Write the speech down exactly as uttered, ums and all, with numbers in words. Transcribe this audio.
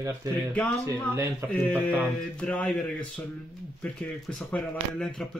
Carte, Tre gamma sì, l'hand trap più e impattanti. Driver che sono, perché questa qua era la- l'hand trap.